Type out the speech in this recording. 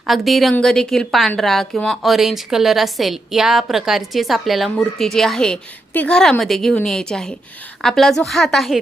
अगदी रंग देखील पांढरा किंवा ऑरेंज कलर असेल या प्रकारचीच आपल्याला मूर्ती जी आहे ती घरामध्ये घेऊन यायची आहे. आपला जो हात आहे.